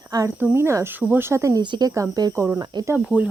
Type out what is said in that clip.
আর তুমি না শুভর সাথে নিজেকে কম্পেয়ার করো না, এটা ভুল।